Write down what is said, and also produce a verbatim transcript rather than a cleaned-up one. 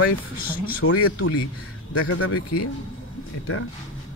সরিয়ে তুলি, দেখা যাবে কি এটা।